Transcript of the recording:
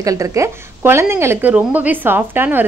இருக்கு. குழந்தைங்களுக்கு ரொம்பவே சாஃப்டான ஒரு